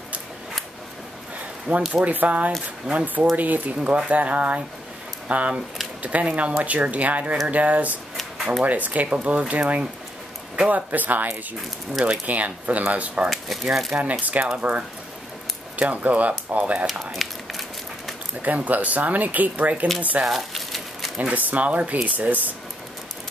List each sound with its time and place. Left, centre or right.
1.9 s speech: right
11.9 s speech: centre
12.3 s speech: right
13.7 s speech: centre
14.3 s speech: right
15.7 s speech: right
17.1 s a sound: centre
18.4 s speech: right
20.2 s crumpling: centre
21.2 s speech: right